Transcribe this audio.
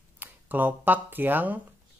Kelopak yang